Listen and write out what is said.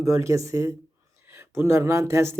Bölgesi. Bunlarla test.